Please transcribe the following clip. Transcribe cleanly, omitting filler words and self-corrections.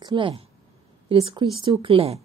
Clear. It is crystal clear.